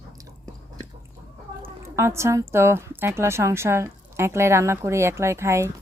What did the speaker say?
আচ্ছা, তো একলা সংসার, একলাই রান্না করি, একলাই খাই।